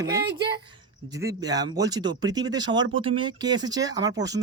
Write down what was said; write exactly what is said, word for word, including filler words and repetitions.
এই যে। যদি আহ, বলছি তো, পৃথিবীতে সবার প্রথমে কে এসেছে? আমার প্রশ্ন।